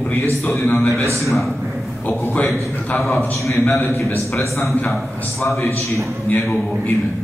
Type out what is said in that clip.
Prijestolje na nebesima, oko kojeg tavaf čine meleki bez prestanka, slaveći njegovo ime.